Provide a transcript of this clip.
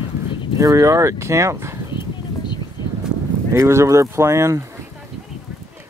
Here we are at camp. He was over there playing.